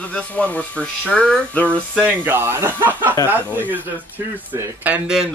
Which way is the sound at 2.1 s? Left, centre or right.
Right.